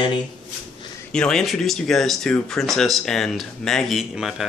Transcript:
Annie. You know, I introduced you guys to Princess and Maggie in my past.